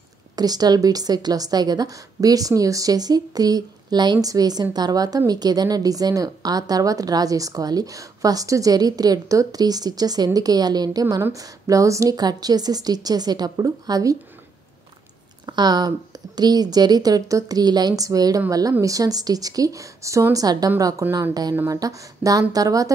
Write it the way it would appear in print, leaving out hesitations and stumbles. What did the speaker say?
Crystal beads ఇట్లా వస్తాయి కదా, బీడ్స్ని యూస్ చేసి 3 లైన్స్ వేసిన తర్వాత మీకు ఏదైనా డిజైన్ ఆ తర్వాత డ్రా చేసుకోవాలి. ఫస్ట్ జరీ థ్రెడ్తో 3 స్టిచ్చెస్ ఎందుకు వేయాలి అంటే మనం బ్లౌజ్ని కట్ చేసి స్టిచ్ చేసేటప్పుడు అవి 3 జరీ థ్రెడ్తో 3 లైన్స్ వేయడం వల్ల మిషన్ స్టిచ్కి స్టోన్స్ అడ్డం రాకుండా ఉంటాయన్నమాట. దాని తర్వాత.